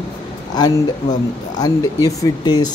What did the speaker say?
And if it is